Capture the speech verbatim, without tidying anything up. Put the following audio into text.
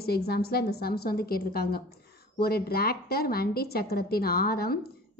எக்ஸாம்ஸில் இந்த சம்ஸ் வந்து கேட்டிருக்காங்க. ஒரு டிராக்டர் வண்டி சக்கரத்தின் ஆரம்.